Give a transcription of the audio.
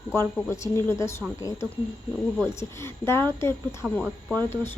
গল্প করছে নীলুদার সঙ্গে। তখন ও বলছে, দাঁড়াও তো একটু থামো, পরে তোমার।